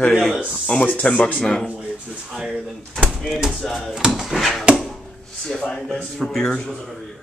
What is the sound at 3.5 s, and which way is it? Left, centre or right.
Speech, centre.